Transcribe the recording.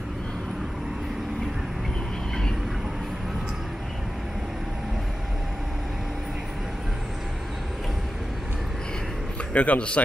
Here comes the